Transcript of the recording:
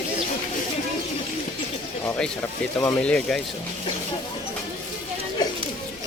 Okay, sarap dito mamili, guys. Oh.